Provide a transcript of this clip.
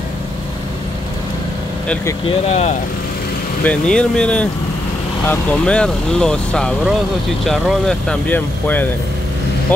El que quiera venir, miren, a comer los sabrosos chicharrones también pueden.